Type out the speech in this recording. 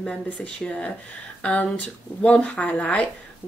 Members this year, and one highlight